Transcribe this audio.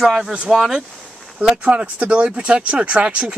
Drivers wanted. Electronic stability protection or traction.